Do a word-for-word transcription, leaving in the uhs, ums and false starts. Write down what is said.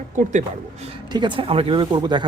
করতে পারবো। ঠিক আছে, আমরা কীভাবে করবো দেখা।